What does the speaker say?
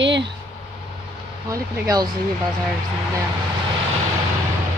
Olha que legalzinho o bazarzinho dela.